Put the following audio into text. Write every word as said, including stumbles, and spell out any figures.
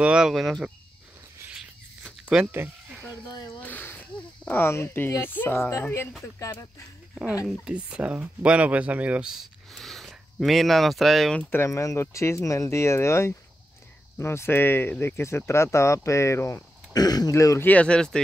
Algo y no se cuente. Se acordó de vos. Han Y aquí está pisado. bien tu carota. Han pisado. Bueno, pues amigos, Mirna nos trae un tremendo chisme el día de hoy. No sé de qué se trata, va, pero le urgía hacer este